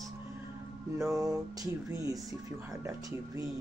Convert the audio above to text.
No TVs. If you had a TV,